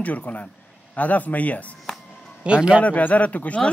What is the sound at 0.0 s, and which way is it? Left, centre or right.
Speech, left.